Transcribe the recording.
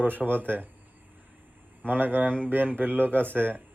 পৌরসভাতে মনে করেন বিএনপির লোক আছে।